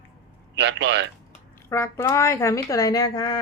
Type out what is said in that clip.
หลักร้อย หลักร้อยค่ะ มีตัวใดแน่ค่ะ